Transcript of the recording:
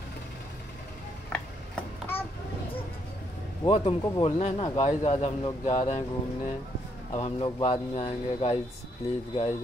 वो तुमको बोलना है ना गाइस, आज हम लोग जा रहे हैं घूमने, अब हम लोग बाद में आएंगे guys, please guys.